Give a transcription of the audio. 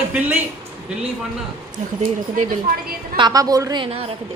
Bill नहीं फाड़ना। रख दे, रख दे बिल, पापा बोल रहे हैं ना, रख दे।